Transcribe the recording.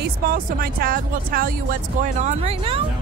Baseball, so my dad will tell you what's going on right now.